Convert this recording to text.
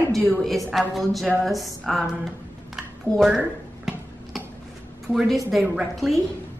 I do is I will just pour this directly.